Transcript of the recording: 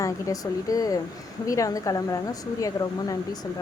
கிட்ட சொல்லிட்டு வீரா வந்து கிளம்புறாங்க. சூர்யாவுக்கு ரொம்ப நன்றி சொல்கிறாங்க.